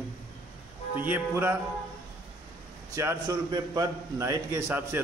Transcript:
तो ये पूरा 400 रुपये पर नाइट के हिसाब से।